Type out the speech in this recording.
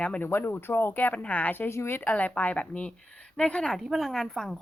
นะหมายถึงว่า neutral แก้ปัญหาใช้ชีวิตอะไรไปแบบนี้ ในขณะที่พลังงานฝั่ง